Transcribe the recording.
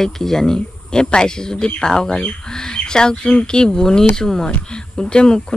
কিজানি। এই পাইছে যদি পাওক আৰু। চাওকচোন কি বনিছোঁ মই, গোটেই মুখখন।